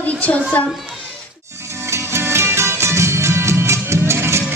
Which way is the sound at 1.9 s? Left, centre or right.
Right.